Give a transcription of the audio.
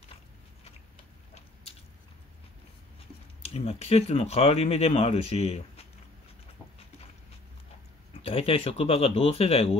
今季節の変わり目でもあるし、大体職場が同世代が多